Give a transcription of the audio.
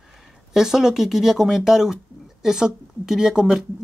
Eso es lo que quería comentar, eso quería.